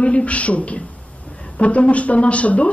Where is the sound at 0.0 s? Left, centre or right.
Left.